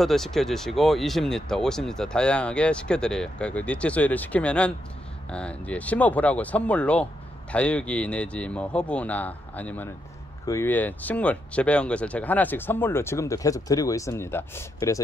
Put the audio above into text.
도 시켜주시고 20리터, 50리터 다양하게 시켜드려요. 그러니까 그 니치소일을 시키면은 이제 심어보라고 선물로 다육이 내지 뭐 허브나 아니면은 그 이외에 식물 재배한 것을 제가 하나씩 선물로 지금도 계속 드리고 있습니다. 그래서.